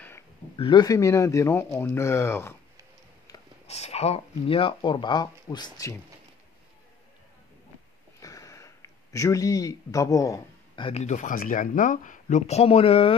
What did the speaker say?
Le féminin des noms en eur. صفحة 164. Je lis d'abord هاد les deux phrases اللي عندنا. Le promeneur.